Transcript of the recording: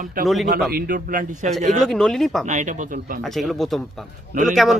নলিনী পাম। Indoor plant হিসাবে। আচ্ছা, এগুলো কি নলিনী পাম? না, এটা বোতল পাম। আচ্ছা, এগুলো বোতল পাম। এগুলো কেমন?